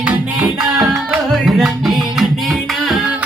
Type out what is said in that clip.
நன்னே நா, நன்னே நன்னே நா.